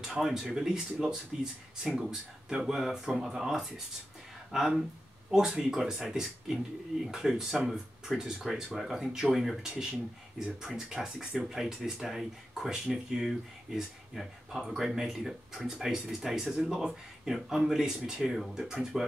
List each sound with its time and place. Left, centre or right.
0.0 s speech: centre